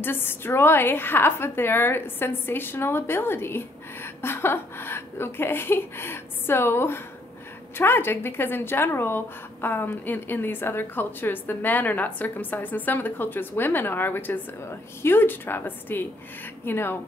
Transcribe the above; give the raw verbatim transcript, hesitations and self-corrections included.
Destroy half of their sensational ability. Okay? So tragic, because in general, um, in, in these other cultures, the men are not circumcised. In some of the cultures, women are, which is a huge travesty, you know.